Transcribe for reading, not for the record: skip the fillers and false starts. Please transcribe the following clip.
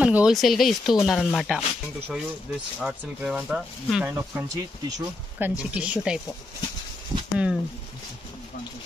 మనకి హోల్సేల్ గా ఇస్తూ ఉన్నారనమాట. Going to show you this art silk Revanta, this kind of Kanchi tissue. Kanchi tissue type.